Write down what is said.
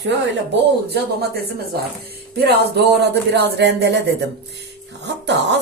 Şöyle bolca domatesimiz var. Biraz doğradı, biraz rendele dedim. Hatta az.